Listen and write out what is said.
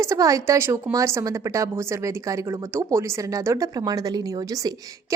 ನಗರಸಭಾ ಆಯುಕ್ತ ಶಿವಕುಮಾರ್ ಸಂಬಂಧಪಟ್ಟ ಭೂಸರ್ವೆ ಅಧಿಕಾರಿಗಳು ಮತ್ತು ಪೊಲೀಸರನ್ನ ದೊಡ್ಡ ಪ್ರಮಾಣದಲ್ಲಿ ನಿಯೋಜಿಸಿ.